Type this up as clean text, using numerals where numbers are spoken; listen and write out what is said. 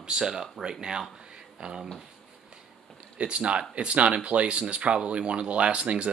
Set up right now. It's not in place, and it's probably one of the last things that